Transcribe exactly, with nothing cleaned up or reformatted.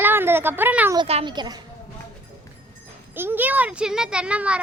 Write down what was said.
வந்ததுக்கப்புறம் நான் உங்களுக்கு காமிக்கிறேன். இங்கேயும் ஒரு சின்ன தென்னை மரம்.